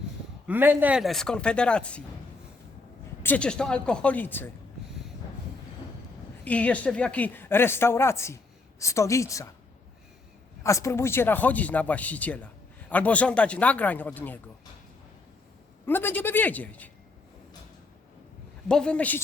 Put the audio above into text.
Menele z Konfederacji. Przecież to alkoholicy. I jeszcze w jakiej restauracji? Stolica. A spróbujcie nachodzić na właściciela albo żądać nagrań od niego. My będziemy wiedzieć. Bo wy myślicie,